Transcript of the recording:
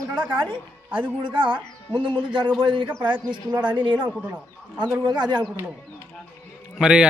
కానీ అది కూడా ముందు ముందు జరగబోయేది ప్రయత్నిస్తున్నాడు అని నేను అనుకుంటున్నాను. అందరూ కూడా అదే అనుకుంటున్నాము. మరి.